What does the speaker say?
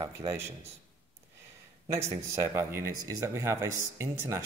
Calculations. Next thing to say about units is that we have an international